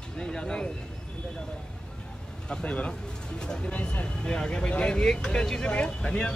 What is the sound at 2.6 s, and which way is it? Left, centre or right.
Speech, left.